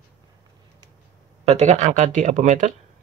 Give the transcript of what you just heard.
Perhatikan angka di avometer.